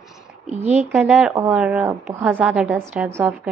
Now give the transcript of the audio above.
ये कलर और बहुत ज़्यादा डस्ट एब्जॉर्ब।